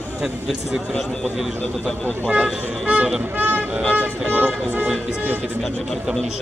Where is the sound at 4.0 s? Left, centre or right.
Right.